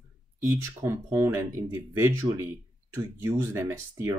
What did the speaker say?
each component individually to use them as tier